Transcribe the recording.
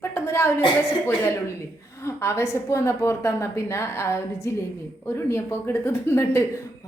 പെട്ടെന്ന് രാവിലെ ഒരു വിശപ്പ് വരുമല്ലോ ഉള്ളിൽ. ആ വിശപ്പ് വന്നപ്പോൾ ഓർത്തന്നാ പിന്നെ ഒരു ജിലേബിയും ഒരു ഉണ്ണിയപ്പമൊക്കെ എടുത്ത് തിന്നിട്ട്.